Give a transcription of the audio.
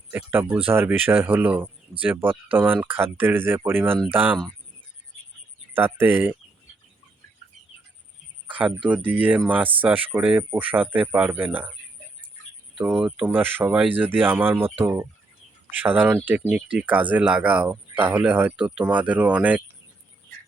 একটা বোঝার বিষয় হলো যে বর্তমান খাদ্যের যে পরিমাণ দাম, তাতে খাদ্য দিয়ে মাছ চাষ করে পোষাতে পারবে না। তো তোমরা সবাই যদি আমার মতো সাধারণ টেকনিকটি কাজে লাগাও, তাহলে হয়তো তোমাদেরও অনেক।